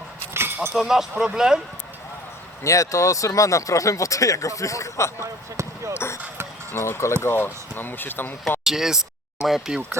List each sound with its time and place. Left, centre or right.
0.3 s keys jangling: right
0.8 s speech: centre
2.6 s speech: left
5.2 s speech: right
5.9 s speech: left
8.6 s speech: centre